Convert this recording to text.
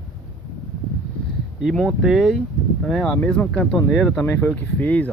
E montei também, ó, a mesma cantoneira também foi eu que fiz, ó.